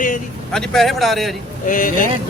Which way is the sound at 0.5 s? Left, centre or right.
Centre.